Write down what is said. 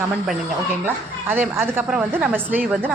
Comment பண்ணுங்கள், ஓகேங்களா? அதுக்கப்புறம் வந்து நம்ம ஸ்லீவ் வந்து.